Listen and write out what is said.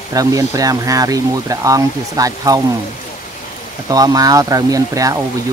ត្រូវមានព្រះមហារាជមួយព្រះអង្គជាស្ដេចធំបន្ទាប់មកត្រូវមានព្រះឧប